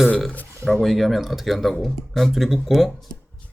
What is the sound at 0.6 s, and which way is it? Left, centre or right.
Speech, centre.